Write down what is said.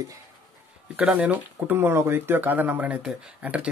ఇక్కడ నేను కుటుంబంలో ఒక వ్యక్తి యొక్క ఆధార్ నెంబర్ అయితే ఎంటర్.